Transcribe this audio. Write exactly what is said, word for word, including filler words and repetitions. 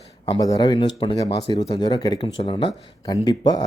ஐம்பதாயிரம் இன்வெஸ்ட் பண்ணுங்கள், மாதம் இருபத்தஞ்சாயிரம் கிடைக்கும்னு சொன்னாங்கன்னா கண்டிப்பாக.